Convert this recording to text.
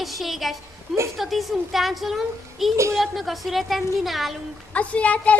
Egészséges. Mustot iszunk, táncolunk, így mulatnak a szüreten mi nálunk. A szüreten.